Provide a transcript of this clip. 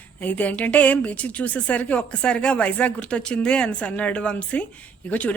ఇదేంటంటే బీచ్ చూసేసరికి ఒక్కసారిగా వైజాగ్ గుర్తొచ్చింది అని అన్నాడు వంశీ. ఇగో చూడండి.